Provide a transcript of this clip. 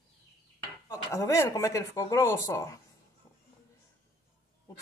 Tá vendo como é que ele ficou grosso, ó?